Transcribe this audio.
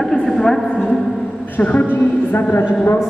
W takiej sytuacji przychodzi zabrać głos.